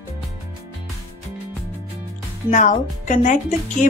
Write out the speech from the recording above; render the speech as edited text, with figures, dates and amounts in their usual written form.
Now connect the